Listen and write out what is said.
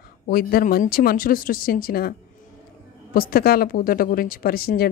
ఓ ఇద్దరు మంచి మనుషులు సృష్టించిన పుస్తకాల పూదోట గురించి పరిచయం చేయడం.